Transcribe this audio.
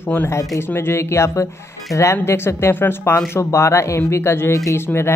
Phone है। तो इसमें जो है कि आप रैम देख सकते हैं फ्रेंड्स, 512 MB का जो है कि इसमें रैम।